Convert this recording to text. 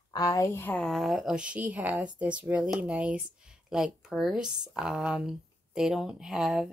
I have, or she has this really nice like purse. They don't have